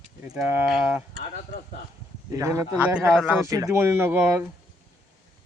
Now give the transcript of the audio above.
এটা এখানে তো লেখা আছে সূর্যমণিনগর।